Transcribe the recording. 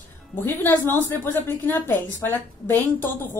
Borrife nas mãos, depois aplique na pele. Espalha bem todo o